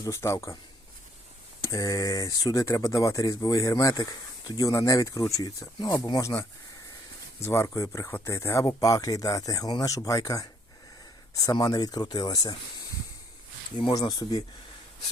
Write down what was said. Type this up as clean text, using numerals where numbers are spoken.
Доставка. Сюди треба давати різьбовий герметик, тоді вона не відкручується. Ну або можна зваркою прихватити, або паклі дати. Головне, щоб гайка сама не відкрутилася. І можна собі.